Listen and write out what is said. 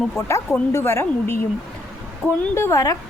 போட்டால் கொண்டு வர முடியும். கொண்டு வர.